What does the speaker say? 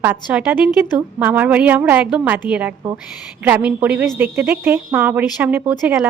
5-6টা দিন কিন্তু মামার বাড়ি আমরা একদম মাতিয়ে রাখবো। গ্রামীণ পরিবেশ দেখতে দেখতে মামা বাড়ির সামনে পৌঁছে গেলাম।